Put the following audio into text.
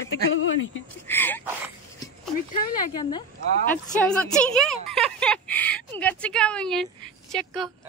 ते खुलवानी। मिठा भी लेके आंदा। अच्छा, सच्ची के? गचका हुई है। चको।